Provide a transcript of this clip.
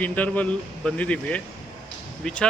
Interval ಬಂದಿದ್ದೀವಿ. ವಿಚಾರ.